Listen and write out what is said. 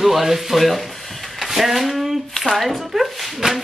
So alles teuer. Zahlensuppe.